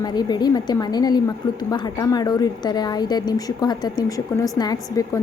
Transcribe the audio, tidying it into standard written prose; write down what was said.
ಮರಿಬೇಡಿ. ಮತ್ತು ಮನೆಯಲ್ಲಿ ಮಕ್ಕಳು ತುಂಬ ಹಠ ಮಾಡೋರು ಇರ್ತಾರೆ, 5-5 ನಿಮಿಷಕ್ಕೂ 10-10 ನಿಮಿಷಕ್ಕೂ ಸ್ನ್ಯಾಕ್ಸ್ ಬೇಕು.